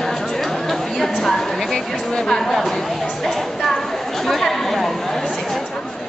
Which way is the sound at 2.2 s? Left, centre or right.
Centre.